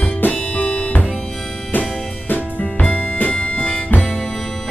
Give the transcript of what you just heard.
(no speech)